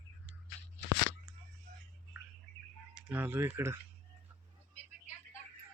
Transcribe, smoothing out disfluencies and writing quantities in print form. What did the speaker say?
आलो इकडं.